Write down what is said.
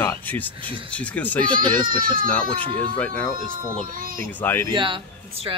Not. She's gonna say she is, but she's not. What she is right now is full of anxiety. Yeah, stress.